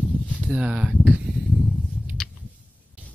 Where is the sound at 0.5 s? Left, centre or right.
Right.